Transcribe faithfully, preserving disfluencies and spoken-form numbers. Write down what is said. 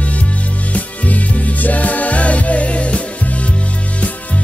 I küçəyi.